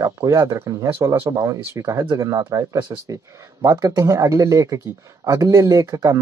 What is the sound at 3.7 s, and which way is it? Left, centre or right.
Speech, right.